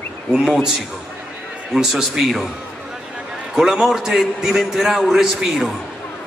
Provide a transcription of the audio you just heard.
Un mozzico, un sospiro. Con la morte diventerà un respiro.